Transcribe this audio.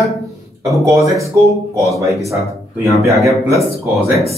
अब cos x को cos y के साथ, तो यहां पे आ गया plus cos x।